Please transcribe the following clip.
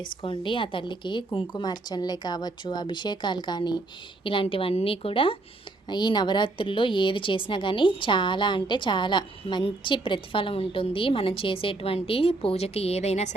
చేసుకోండి. ఆ తల్లికి కుంకుమార్చనలే కావచ్చు, అభిషేకాలు కానీ ఇలాంటివన్నీ కూడా ఈ నవరాత్రుల్లో ఏది చేసినా కానీ చాలా అంటే చాలా మంచి ప్రతిఫలం ఉంటుంది. మనం చేసేటువంటి పూజకి ఏదైనా సరే.